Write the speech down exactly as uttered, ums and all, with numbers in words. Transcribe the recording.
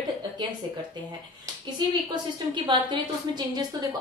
कैसे करते हैं। किसी भी इकोसिस्टम की बात करें तो उसमें चेंजेस तो देखो।